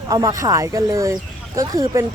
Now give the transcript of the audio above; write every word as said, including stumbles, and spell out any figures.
เอามาขายกันเลย ก็คือเป็น